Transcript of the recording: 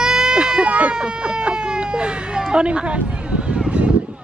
Unimpressed.